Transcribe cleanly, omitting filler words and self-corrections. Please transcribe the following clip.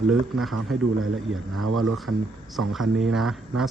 ลึกนะครับ ให้ดูรายละเอียดนะว่ารถคันสองคันนี้นะน่า